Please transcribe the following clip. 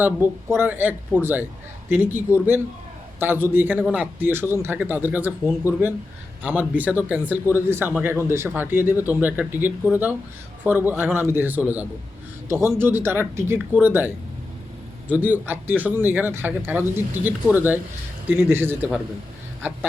ভোগ করার এক পর্যায়ে তিনি কি করবেন, তার যদি এখানে কোনো আত্মীয় স্বজন থাকে তাদের কাছে ফোন করবেন, আমার ভিসা তো ক্যান্সেল করে দিয়েছে, আমাকে এখন দেশে পাঠিয়ে দেবে, তোমরা একটা টিকিট করে দাও, এখন আমি দেশে চলে যাব। তখন যদি তারা টিকিট করে দেয়, যদি আত্মীয় স্বজন এখানে থাকে তারা যদি টিকিট করে দেয়, তিনি দেশে যেতে পারবেন। আর